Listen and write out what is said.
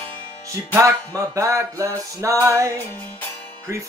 She packed my bag last night.